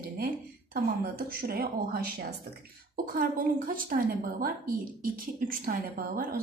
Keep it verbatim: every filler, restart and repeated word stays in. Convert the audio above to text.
Tamamladık. Şuraya O H yazdık. Bu karbonun kaç tane bağı var? bir, iki, üç tane bağı var. O